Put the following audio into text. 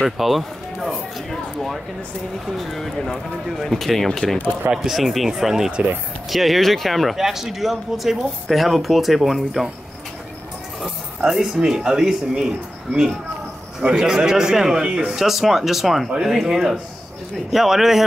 Sorry, Paulo. No, you aren't going to say anything rude. You're not going to do anything. I'm kidding, I'm kidding. We're practicing being friendly today. Kia, here's your camera. They actually do have a pool table? They have a pool table and we don't. At least me. At least me. Me. Okay, just them. Just one. Just one. Why do they hate us? Just me. Yeah, why do they hate